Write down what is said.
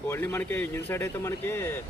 Only మనకి engine side అయితే మనకి.